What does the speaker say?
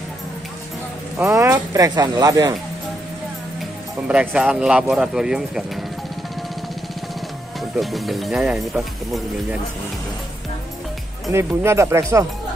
Oh, pemeriksaan lab ya. Pemeriksaan laboratorium sekarang. Untuk bumilnya ya, ini pas ketemu bumilnya di sini juga. Ini ibunya ada periksa.